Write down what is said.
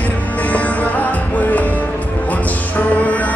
Me that way. What should